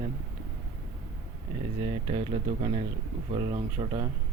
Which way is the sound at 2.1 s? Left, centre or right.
Right.